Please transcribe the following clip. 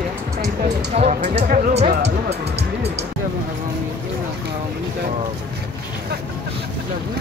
Kalau franchise kan lu nggak turun sendiri. Abang itu langsung. Oh.